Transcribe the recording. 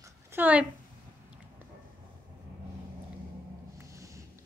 Sorry.